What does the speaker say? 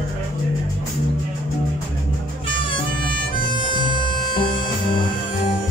(no speech)